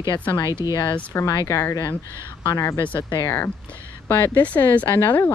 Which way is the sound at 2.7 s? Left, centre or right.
Left.